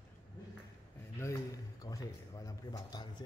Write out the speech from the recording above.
Nơi có thể gọi là một cái bảo tàng.